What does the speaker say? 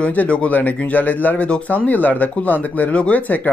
Önce logolarını güncellediler ve 90'lı yıllarda kullandıkları logoya tekrar